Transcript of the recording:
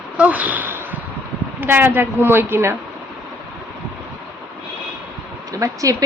উফ, দেখা যাক ঘুমোই কিনা। এবার চেপে।